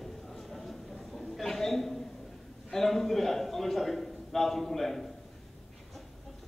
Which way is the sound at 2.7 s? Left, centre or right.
Centre.